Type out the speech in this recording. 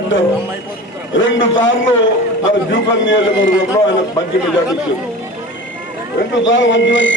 అంటారు. 2 సార్లు మన జూకల్ నియోజకవర్గంలో ఆయన మంచి మెజార్టీ ఇచ్చారు. 2 సార్లు మంచి మంచి.